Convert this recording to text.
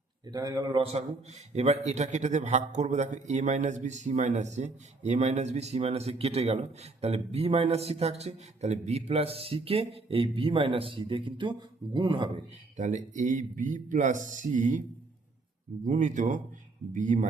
এটা হয়ে গেল লসাগু। এবার এটাকে এটাতে ভাগ করবো। দেখো, A minus B C minus A, A minus B C minus A কেটে গেল, তাহলে B minus C থাকছে। তাহলে বি প্লাস সিকে এই B minus C দিয়ে কিন্তু গুণ হবে। তাহলে এই B plus C গুণিত বি।